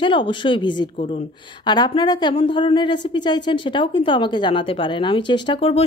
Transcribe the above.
অবশ্যই ভিজিট করুন। আর আপনারা কেমন ধরনের রেসিপি চাইছেন সেটাও কিন্তু আমাকে জানাতে পারেন, আমি চেষ্টা করব।